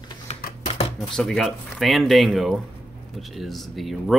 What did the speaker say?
Next up, we got Fandango, which is the